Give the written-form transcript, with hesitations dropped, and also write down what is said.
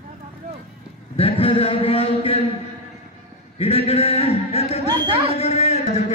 ଦେଖାଯାଉ ବଲ କେନ୍ ଏଟା କେଡ଼େ ଏତେ।